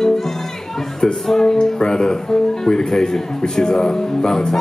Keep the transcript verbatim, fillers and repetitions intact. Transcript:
This rather weird occasion, which is uh, Valentine's.